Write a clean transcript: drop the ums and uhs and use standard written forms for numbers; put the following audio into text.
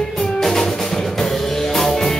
Dirty old.